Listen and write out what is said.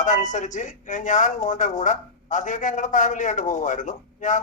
അതനുസരിച്ച് ഞാൻ മോന്റെ കൂടെ ആദ്യമൊക്കെ ഞങ്ങൾ ഫാമിലിയായിട്ട് പോകുമായിരുന്നു. ഞാൻ.